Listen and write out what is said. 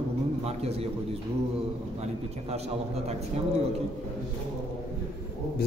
Bugun markazga qo'ydingiz. Bu Olimpikka qarshi alohida taktikamidi yoki?